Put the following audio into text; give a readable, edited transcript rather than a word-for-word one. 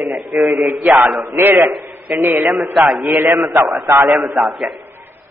နဲ့တွေကြလို့နေတဲ့ ဒီနေ့လည်းမစ ရေလည်းမတော့ အစာလည်းမစားဖြစ်။